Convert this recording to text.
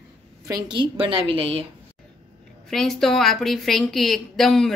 ફ્રેન્કી બનાવી લઈએ. ફ્રેન્ડ્સ, તો આપણી ફ્રેન્કી એકદમ